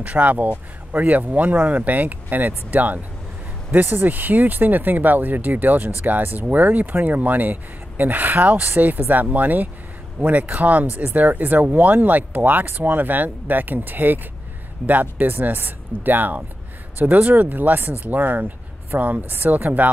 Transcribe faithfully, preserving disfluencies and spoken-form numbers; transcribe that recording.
Travel, or you have one run on a bank and it's done. This is a huge thing to think about with your due diligence, guys, is where are you putting your money and how safe is that money when it comes? Is there, is there one like black swan event that can take that business down? So those are the lessons learned from Silicon Valley.